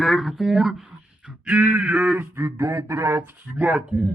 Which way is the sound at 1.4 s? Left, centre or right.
Right.